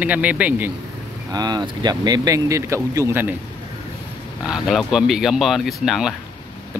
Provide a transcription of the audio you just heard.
Dengan Maybank, geng. Sekejap, Maybank dia dekat hujung sana. Kalau aku ambil gambar lagi senang lah.